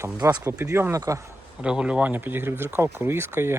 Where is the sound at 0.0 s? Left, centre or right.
Centre.